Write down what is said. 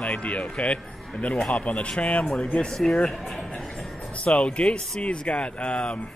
Idea, okay? And then we'll hop on the tram when it gets here. So Gate C's got